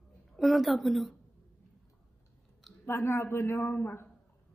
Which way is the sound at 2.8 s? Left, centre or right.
Left.